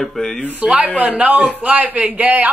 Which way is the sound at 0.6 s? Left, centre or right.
Right.